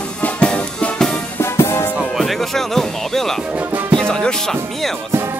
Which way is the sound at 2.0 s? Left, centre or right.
Centre.